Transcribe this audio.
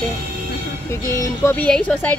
क्योंकि इनको भी यही सोसाइटी।